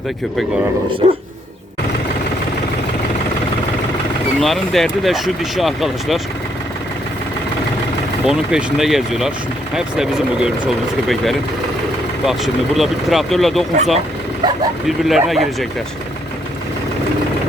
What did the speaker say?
De köpek var arkadaşlar. Bunların derdi de şu dişi arkadaşlar. Onun peşinde geziyorlar. Hepsi de bizim bu görmüş olduğunuz köpeklerin. Bak şimdi burada bir traktörle dokunsa birbirlerine girecekler.